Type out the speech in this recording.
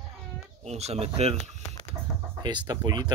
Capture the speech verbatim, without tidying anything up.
Vamos a meter esta pollita.